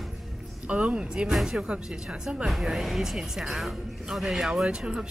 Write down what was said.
我都唔知咩超級市場，新聞原來以前成日我哋有嘅超級。